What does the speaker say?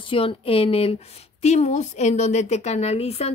En el timus, en donde te canalizan.